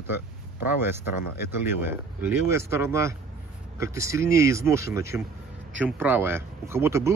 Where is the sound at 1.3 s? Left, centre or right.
Centre.